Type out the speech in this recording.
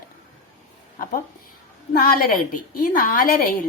അപ്പം 4.5 കിട്ടി. ഈ 4.5യിൽ